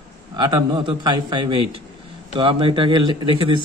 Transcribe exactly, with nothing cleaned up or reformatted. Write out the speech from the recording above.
আটান্ন, অর্থাৎ five five eight. তো আমরা এটাকে রেখে দিচ্ছি।